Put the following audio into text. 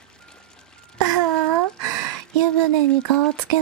ああ、湯船に顔つけ。